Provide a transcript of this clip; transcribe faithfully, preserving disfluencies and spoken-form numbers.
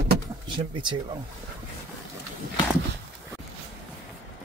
Shouldn't be too long.